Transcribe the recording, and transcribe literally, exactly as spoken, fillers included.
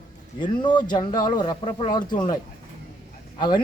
ఎన్నో జెండాలు రెపరెపలాడుతున్నాయి. అవన్నీ.